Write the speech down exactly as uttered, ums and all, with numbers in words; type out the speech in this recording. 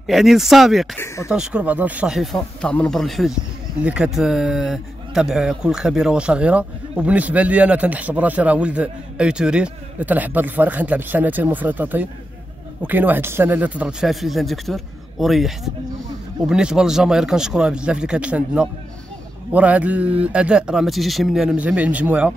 يعني السابق. وتنشكر بعض الصحيفة تاع منبر الحوز اللي كتتبع كل كبيرة وصغيره. وبالنسبة لي أنا تنحسب راسي راه ولد ايت اورير اللي تنحب هذا الفريق، حيت لعبت سنتين مفرطتين، وكاين واحد السنة اللي تضربت فيها في les inducteurs وريحت. وبالنسبة للجماهير كنشكرها بزاف اللي كتساندنا، وراه هذا الأداء راه ما تيجيش مني أنا، من جميع المجموعة.